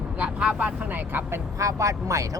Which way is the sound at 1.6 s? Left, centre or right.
Right.